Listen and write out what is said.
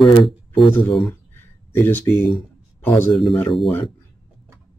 Both of them, they just be positive no matter what.